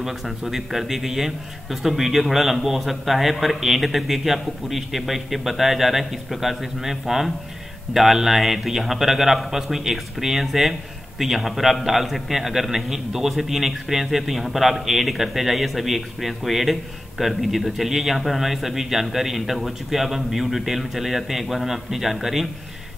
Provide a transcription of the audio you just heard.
संशोधित कर दी गई है। दोस्तों वीडियो थोड़ा लंबा हो सकता है, पर एंड तक देखिए, आपको पूरी step by step बताया जा रहा है किस प्रकार से इसमें फॉर्म डालना है। तो यहाँ पर अगर आपके पास कोई एक्सपीरियंस है तो यहाँ पर आप डाल सकते हैं, अगर नहीं 2 से 3 एक्सपीरियंस है तो यहाँ पर आप ऐड करते जाइए, सभी एक्सपीरियंस को ऐड कर दीजिए। तो चलिए यहाँ पर हमारी सभी जानकारी इंटर हो चुकी है। अब हम व्यू डिटेल में चले जाते हैं, एक बार हम अपनी जानकारी